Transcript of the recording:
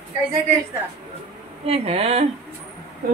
कैसा टेस्ट था? हाँ।